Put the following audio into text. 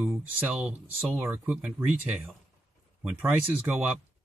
Sell solar equipment retail. When prices go up,